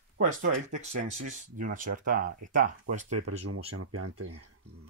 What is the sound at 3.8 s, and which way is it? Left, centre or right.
Speech, right.